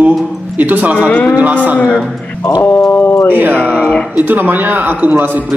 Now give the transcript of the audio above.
Itu salah satu penjelasan ya. Oh iya. Itu namanya akumulasi.